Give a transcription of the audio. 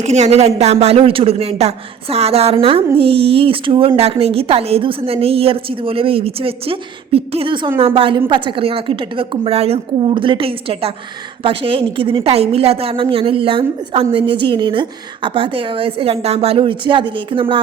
ഞാൻ രണ്ടാം പാൽ ഒഴിച്ചു കൊടുക്കണേ കേട്ടോ. സാധാരണ ഈ സ്റ്റൂ ഉണ്ടാക്കണമെങ്കിൽ തലേ ദിവസം തന്നെ ഈ ഇറച്ചി ഇതുപോലെ വേവിച്ച് വെച്ച് പിറ്റേ ദിവസം ഒന്നാം പാലും പച്ചക്കറികളൊക്കെ ഇട്ടിട്ട് വെക്കുമ്പോഴാണ് കൂടുതൽ ടേസ്റ്റ് കേട്ടോ. പക്ഷേ എനിക്കിതിന് ടൈമില്ലാത്ത കാരണം ഞാനെല്ലാം അന്ന് തന്നെ ചെയ്യണേണ്. അപ്പോൾ അത് രണ്ടാം പാൽ ഒഴിച്ച് അതിലേക്ക് നമ്മൾ